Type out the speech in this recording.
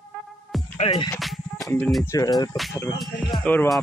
हम भी नीचे है पत्थर में, और वहाँ।